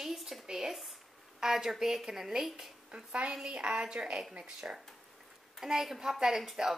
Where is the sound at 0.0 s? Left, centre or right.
Centre.